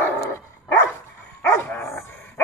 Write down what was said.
(no speech)